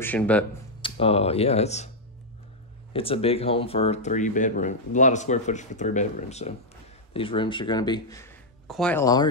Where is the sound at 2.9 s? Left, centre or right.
Centre.